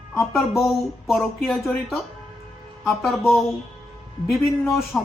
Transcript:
আপনার বউ পরকীয়া জড়িত, আপনার বউ বিভিন্ন।